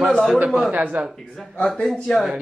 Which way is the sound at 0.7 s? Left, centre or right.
Right.